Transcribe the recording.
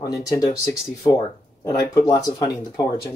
On Nintendo 64. And I put lots of honey in the porridge.